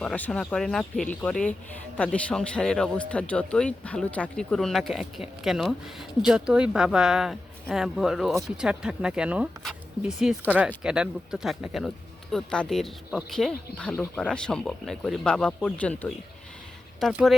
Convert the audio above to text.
পড়াশোনা করে না, ফেল করে, তাদের সংসারের অবস্থা যতই ভালো চাকরি করুন না কেন, যতই বাবা বড় অফিসার থাক না কেন, বিসিএস করা ক্যাডারভুক্ত থাক না কেন, তো তাদের পক্ষে ভালো করা সম্ভব নয়, করে বাবা পর্যন্তই। তারপরে।